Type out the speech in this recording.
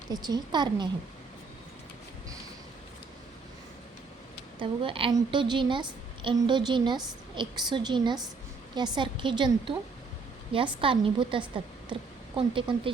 त्याची ही कारणे आहेत. तर बघा, अँटोजिनस, एंडोजिनस, एक्सोजिनस यासारखे जंतू यास कारणीभूत असतात. तर कोणते कोणते?